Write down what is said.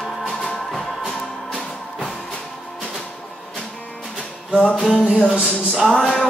I've been here since I